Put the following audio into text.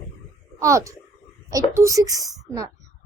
8 8 2 6 9.